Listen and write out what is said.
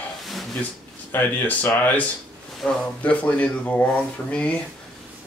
You get idea of size. Definitely needed the long for me.